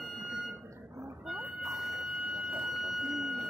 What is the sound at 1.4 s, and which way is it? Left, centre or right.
Vehicle, right.